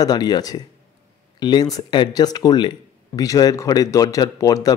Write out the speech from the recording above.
দাঁড়িয়ে আছে। Lens adjust করলে বিজয়ের ঘরের দরজার পর্দা।